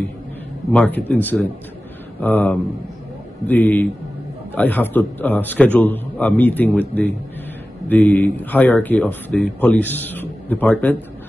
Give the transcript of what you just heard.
Market incident. I have to schedule a meeting with the hierarchy of the police department.